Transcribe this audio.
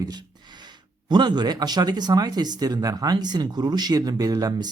Buna göre aşağıdaki sanayi tesislerinden hangisinin kuruluş yerinin belirlenmesi